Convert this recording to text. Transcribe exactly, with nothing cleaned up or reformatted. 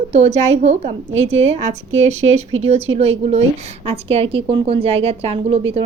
তো যাই হোক, এই যে আজকে শেষ ভিডিও ছিল এগুলোই। আজকে আর কি কোন কোন জায়গায় ত্রাণগুলো বিতরণ।